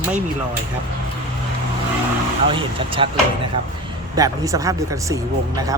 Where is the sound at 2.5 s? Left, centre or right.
Right.